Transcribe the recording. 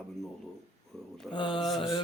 Abinin oğlu, o da.